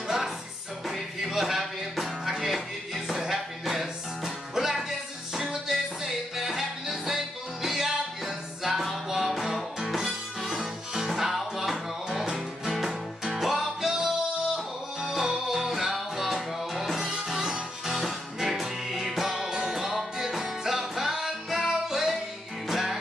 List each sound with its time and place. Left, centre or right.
0.8 s music: centre